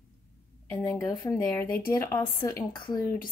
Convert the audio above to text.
And then go from there. They did also include